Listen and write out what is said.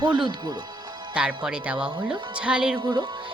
হলুদ গুঁড়ো, তারপরে দেওয়া হলো ঝালের গুঁড়ো।